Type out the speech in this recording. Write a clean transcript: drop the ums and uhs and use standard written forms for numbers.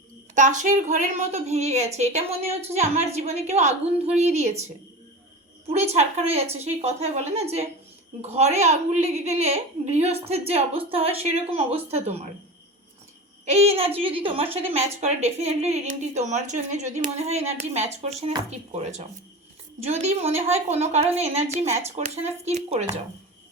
তাসের ঘরের মতো ভেঙে গেছে। এটা মনে হচ্ছে যে আমার জীবনে কেউ আগুন ধরিয়ে দিয়েছে, পুড়ে ছারখার হয়ে যাচ্ছে। সেই কথায় বলে না যে ঘরে আগুন লেগে গেলে গৃহস্থের যে অবস্থা হয়, সেরকম অবস্থা তোমার। এই এনার্জি যদি তোমার সাথে ম্যাচ করে, ডেফিনেটলি রিডিংটি তোমার জন্য। যদি মনে হয় এনার্জি ম্যাচ করছে না, স্কিপ করে যাও। যদি মনে হয় কোনো কারণে এনার্জি ম্যাচ করছে না, স্কিপ করে যাও।